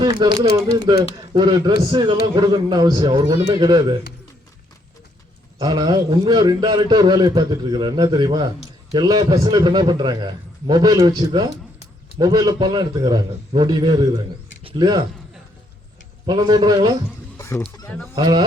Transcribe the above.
இந்த இடத்துல வந்து இந்த ஒரு ட்ரெஸ் இதெல்லாம் கொடுக்கணும்னு அவசியம் அவருக்கு ஒண்ணுமே கிடையாது. ஆனா உண்மையா ஒரு இன்டைரக்டா ஒரு வேலையை பார்த்துட்டு இருக்கிறார். என்ன தெரியுமா? எல்லா பசங்களும் இப்ப என்ன பண்றாங்க? மொபைலை வச்சு தான் மொபைல்ல பணம் எடுத்துக்கிறாங்க, நோண்டினே இருக்கிறாங்க இல்லையா? பணம் தோன்றாங்களா? ஆனா.